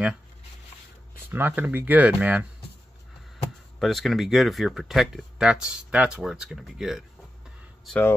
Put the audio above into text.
It's not going to be good, man. But it's going to be good if you're protected. That's where it's going to be good. So.